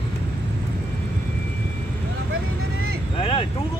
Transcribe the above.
Đấy, chú.